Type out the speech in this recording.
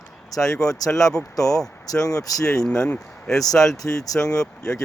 자, 이곳 전라북도 정읍시에 있는 SRT 정읍역입니다.